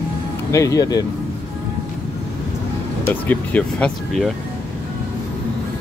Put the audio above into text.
Ne, hier den. Es gibt hier Fassbier.